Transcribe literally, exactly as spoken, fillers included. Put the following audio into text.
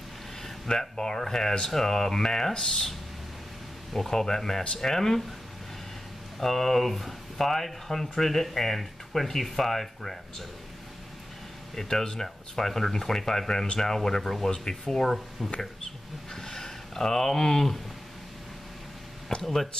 That bar has a mass, we'll call that mass M, of five hundred twenty-five grams, I believe. It does now. It's five hundred twenty-five grams now, whatever it was before, who cares? Um, let's